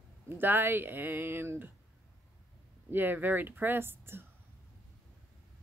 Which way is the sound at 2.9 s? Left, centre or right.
Right.